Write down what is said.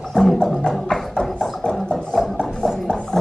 1, 2, 3, 4, 5, 6.